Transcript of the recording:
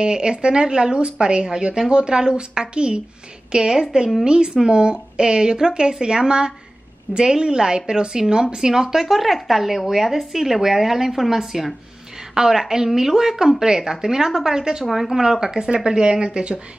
Es tener la luz pareja. Yo tengo otra luz aquí que es del mismo, yo creo que se llama Daily Light, pero si no estoy correcta, le voy a decir, le voy a dejar la información. Ahora, mi luz es completa. Estoy mirando para el techo, me ven como la loca que se le perdió ahí en el techo.